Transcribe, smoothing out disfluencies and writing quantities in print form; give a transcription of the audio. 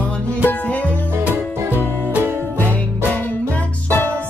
On his head. Bang, bang, Maxwell.